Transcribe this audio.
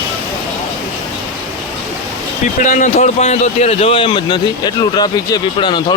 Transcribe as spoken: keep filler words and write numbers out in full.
પીપળાના થડ પાસે તો અત્યારે જવાય એમ જ નથી, એટલું ટ્રાફિક છે પીપળાના થડ.